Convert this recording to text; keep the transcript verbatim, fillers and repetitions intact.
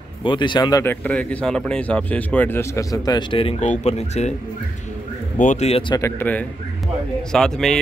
बहुत ही शानदार ट्रैक्टर है, किसान अपने हिसाब से इसको एडजस्ट कर सकता है, स्टीयरिंग को ऊपर नीचे। बहुत ही अच्छा ट्रैक्टर है। साथ में।